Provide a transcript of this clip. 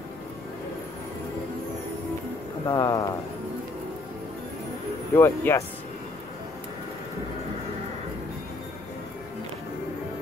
Come on. Do it. Yes.